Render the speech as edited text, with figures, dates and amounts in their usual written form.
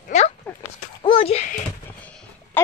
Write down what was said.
然后我觉得。